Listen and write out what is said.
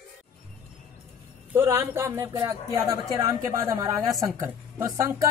तो राम का हमने किया था बच्चे, राम के बाद हमारा आ गया शंकर। तो शंकर।